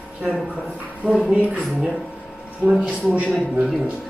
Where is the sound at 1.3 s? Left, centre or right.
Right.